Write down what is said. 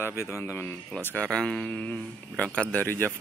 Api teman-teman. Kalau sekarang berangkat dari Java.